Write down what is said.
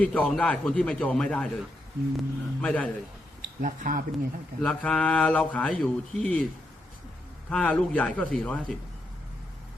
ที่จองได้คนที่ไม่จองไม่ได้เลย ไม่ได้เลย ราคาเป็นไงครับอาจารย์ ราคาเราขายอยู่ที่ถ้าลูกใหญ่ก็450